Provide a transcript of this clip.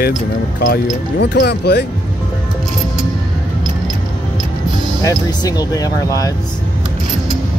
And I would call you. You want to come out and play? Every single day of our lives.